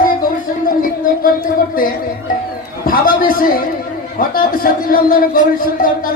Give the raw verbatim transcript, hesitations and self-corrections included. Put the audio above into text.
গৌরসুন্দর নৃত্য করতে করতে ভাবাবেশে হঠাৎ শচীনন্দন গৌরসুন্দর তার।